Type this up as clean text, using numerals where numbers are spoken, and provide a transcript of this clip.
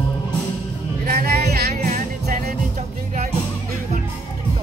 Đi đây đây, ai đi xe lên đi trong đi đây đi.